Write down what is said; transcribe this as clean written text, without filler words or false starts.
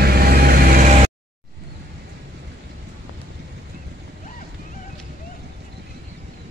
(no speech)